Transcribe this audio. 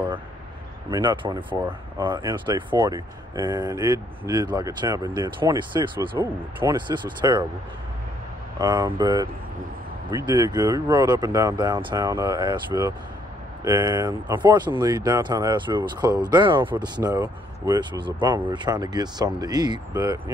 I mean, not 24, Interstate 40, and it did like a champ. And then 26 was, ooh, 26 was terrible. But we did good. We rode up and down downtown Asheville, and unfortunately, downtown Asheville was closed down for the snow, which was a bummer. We were trying to get something to eat, but